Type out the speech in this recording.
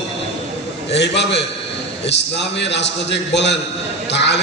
এইভাবে ইসলামী রাজনৈতিক বলেন।